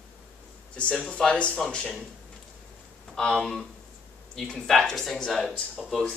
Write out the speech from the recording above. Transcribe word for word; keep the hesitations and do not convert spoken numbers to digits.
To simplify this function, um, you can factor things out of both.